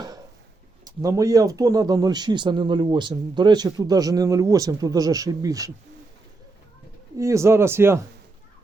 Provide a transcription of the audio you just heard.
На моє авто треба 0,6, а не 0,8. До речі, тут навіть не 0,8, тут навіть ще більше. І зараз я.